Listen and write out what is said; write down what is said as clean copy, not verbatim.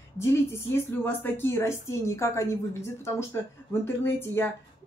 Делитесь, есть ли у вас такие растения, как они выглядят, потому что в интернете я